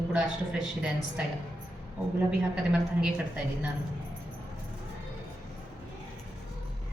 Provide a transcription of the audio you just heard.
ಕೂಡ ಅಷ್ಟು ಫ್ರೆಶ್ ಇದೆ ಅನಿಸ್ತಾ ಇಲ್ಲ. ಓ, ಗುಲಾಬಿ ಹಾಕದೆ ಮತ್ತೆ ಹಾಗೆ ಕಟ್ತಾ ಇದ್ದೀನಿ ನಾನು.